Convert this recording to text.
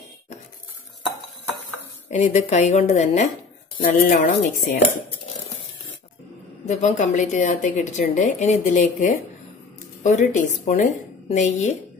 ഇനി ഇത് കൈകൊണ്ട് തന്നെ നല്ലോണം മിക്സ് ചെയ്യണം. ഇതിപ്പം കംപ്ലീറ്റ് ഇതിനകത്തേക്ക് ഇട്ടിട്ടുണ്ട്. ഇനി ഇതിലേക്ക് 1 ടീസ്പൂണ് നെയ്യ്.